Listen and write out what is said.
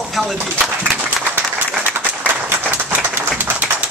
Palladino.